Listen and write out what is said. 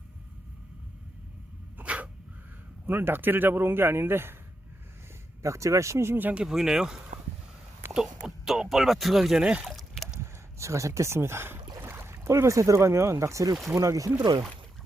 오늘 낙지를 잡으러 온 게 아닌데 낙지가 심심치 않게 보이네요. 또 뻘밭 들어가기 전에 제가 잡겠습니다. 뻘밭에 들어가면 낙지를 구분하기 힘들어요.